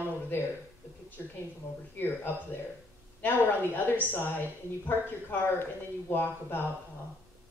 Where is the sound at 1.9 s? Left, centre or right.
Left.